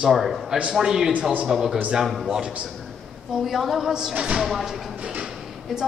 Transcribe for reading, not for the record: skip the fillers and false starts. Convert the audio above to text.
Sorry, I just wanted you to tell us about what goes down in the Logic Center. Well, we all know how stressful logic can be. It's